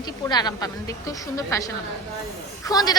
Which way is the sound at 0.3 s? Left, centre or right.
Centre.